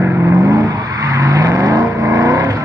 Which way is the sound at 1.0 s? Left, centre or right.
Right.